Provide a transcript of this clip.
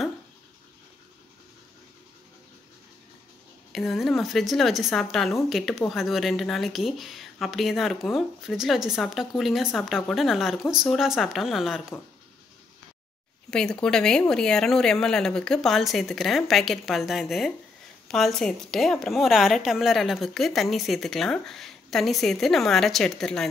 இது வந்து நம்ம ஃப்ரிட்ஜில் வச்சு சாப்பிட்டாலும் கெட்டு போகாது. ஒரு 2 நாளைக்கு அப்படியே தான் இருக்கும். ஃப்ரிட்ஜில் வச்சு சாப்பிட்டா கூலிங்காக சாப்பிட்டா கூட நல்லாயிருக்கும், சூடாக சாப்பிட்டாலும் நல்லாயிருக்கும். இப்போ இது கூடவே ஒரு 200 ml அளவுக்கு பால் சேர்த்துக்கிறேன். பேக்கெட் பால் தான் இது. பால் சேர்த்துட்டு அப்புறமா ஒரு அரை டம்ளர் அளவுக்கு தண்ணி சேர்த்துக்கலாம். தண்ணி சேர்த்து நம்ம அரைச்சி எடுத்துடலாம்.